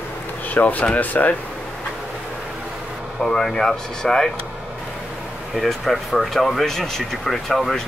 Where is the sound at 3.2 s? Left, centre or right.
Centre.